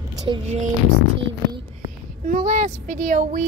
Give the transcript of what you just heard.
To James TV. In the last video, we